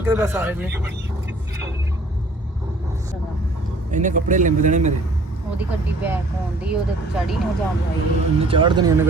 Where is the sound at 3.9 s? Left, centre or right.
Right.